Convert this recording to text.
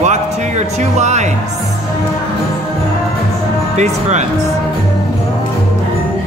Walk to your two lines. Face front.